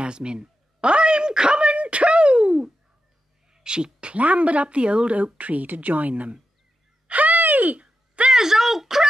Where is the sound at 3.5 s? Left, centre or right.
Centre.